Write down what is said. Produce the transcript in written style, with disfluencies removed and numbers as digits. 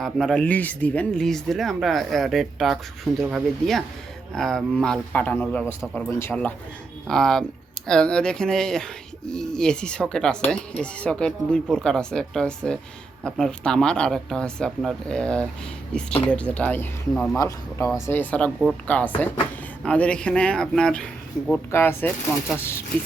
আপনারা লিস্ট দিবেন, লিস্ট দিলে আমরা রেটটা খুব সুন্দরভাবে দিয়ে মাল পাঠানোর ব্যবস্থা করবো ইনশাল্লাহ। এখানে এসি সকেট আছে। এসি সকেট দুই প্রকার আছে, একটা হচ্ছে আপনার তামার আর একটা হচ্ছে আপনার স্টিলের যেটা নর্মাল, ওটাও আছে। এছাড়া গোটকা আছে আমাদের এখানে, আপনার গোটকা আছে 50 পিস।